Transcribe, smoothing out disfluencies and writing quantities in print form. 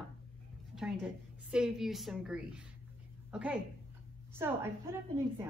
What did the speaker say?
I'm trying to save you some grief. Okay, so I've put up an example.